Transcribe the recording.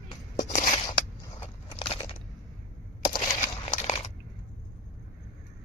(no speech)